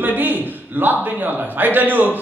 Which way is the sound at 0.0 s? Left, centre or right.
Right.